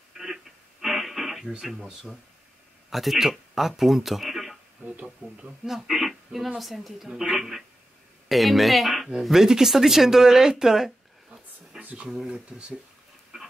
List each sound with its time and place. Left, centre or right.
0.2 s radio: centre
1.7 s speech: centre
4.8 s speech: right
5.2 s speech: centre
7.1 s speech: centre
12.0 s speech: centre